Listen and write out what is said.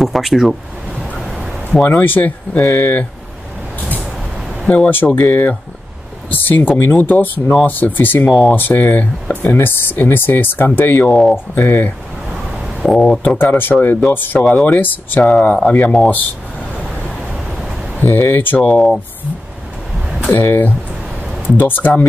Por parte do jogo. Boa noite. Eu acho que 5 minutos nós fizemos en ese escanteio o trocar dos jogadores, ya habíamos hecho dos cambios.